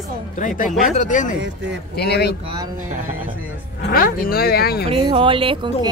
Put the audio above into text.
34 tiene. Tiene 29 años. Frijoles con